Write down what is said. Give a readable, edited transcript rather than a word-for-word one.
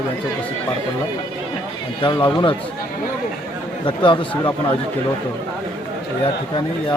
यांच्या उपस्थित पार पडला आणि त्याला लागूनच रक्तदानाचं शिबिर आपण आयोजित केलं होतं. या ठिकाणी या.